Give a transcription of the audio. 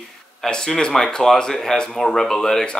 As soon as my closet has more Rebeletics,